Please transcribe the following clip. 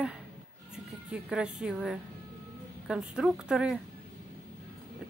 Какие красивые конструкторы.